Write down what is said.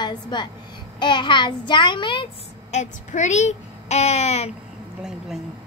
But it has diamonds, it's pretty, and bling bling.